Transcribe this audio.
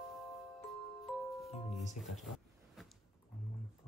Even 이 색깔 좋아.